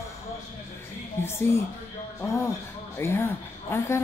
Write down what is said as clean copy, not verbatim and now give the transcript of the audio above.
You see, oh, yeah, I got.